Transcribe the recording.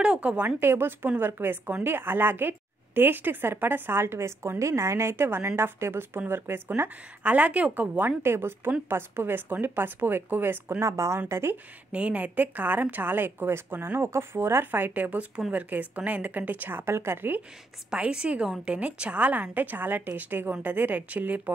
కూడా ఒక 1 table spoon వరకు వేసుకోండి. అలాగే టేస్ట్కి సరిపడా సాల్ట్ వేసుకోండి. నేనైతే 1.5 టేబుల్ స్పూన్ వరకు వేసుకున్నా. అలాగే ఒక 1 టేబుల్ స్పూన్ పసుపు వేసుకోండి. పసుపు ఎక్కువ వేసుకున్నా బాగుంటుంది. నేనైతే కారం చాలా ఎక్కువ వేసుకున్నాను, ఒక 4 or 5 table spoon వరకు వేసుకున్నా. ఎందుకంటే చేపల కర్రీ స్పైసీగా ఉంటేనే చాలా అంటే చాలా టేస్టీగా ఉంటుంది. Red chilli